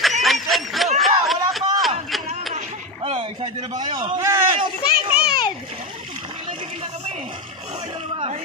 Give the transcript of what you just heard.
Content! Go! Wala pa! Ano, excited na ba kayo? Excited!